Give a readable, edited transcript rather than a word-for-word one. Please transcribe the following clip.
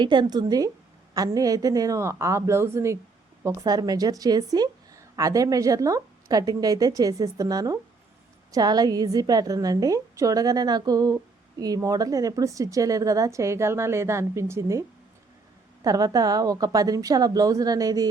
Height ఎంత ఉంది అన్నీ అయితే నేను ఆ బ్లౌజ్ని ఒకసారి మెజర్ చేసి అదే మెజర్లో కటింగ్ అయితే చేసేస్తున్నాను. చాలా ఈజీ ప్యాటర్న్ అండి. చూడగానే నాకు ఈ మోడల్ నేను ఎప్పుడు స్టిచ్ చేయలేదు కదా, చేయగలనా లేదా అనిపించింది. తర్వాత ఒక 10 నిమిషాల బ్లౌజ్ అనేది.